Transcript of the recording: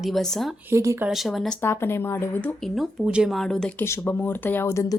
ದಿವಸ ಹೇಗೆ ಕಳಶವನ್ನು ಸ್ಥಾಪನೆ ಮಾಡುವುದು, ಇನ್ನು ಪೂಜೆ ಮಾಡುವುದಕ್ಕೆ ಶುಭ ಮುಹೂರ್ತ ಯಾವುದೆಂದು.